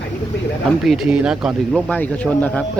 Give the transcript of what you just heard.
ปั๊มพีทีนะ ก่อนถึงโรงพยาบาลเอกชนนะครับ